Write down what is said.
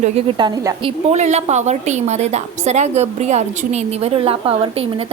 കിട്ടാനില്ല. ഇപ്പോഴുള്ള power team, അതായത് അപ്സര, ഗബ്രി, അർജുൻ എന്നിവരുള്ള ആ പവർ ടീമിനെ.